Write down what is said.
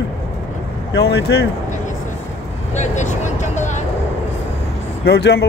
You only two? Yes, sir. Does she want jambalaya? No jambalaya.